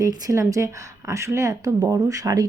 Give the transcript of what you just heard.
দেখছিলাম যে আসলে এত বড় শাড়ি।